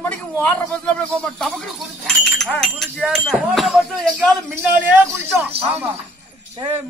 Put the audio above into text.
மணிக்கு ஓடுற பஸ்ல அப்படியே போமா, டபக்குன்னு குதிச்சேன். குதிச்சு ஏறின. ஓடுற பஸ்ல எங்காலும் முன்னாலேயே குதிச்சோம். ஆமா. ஏய்.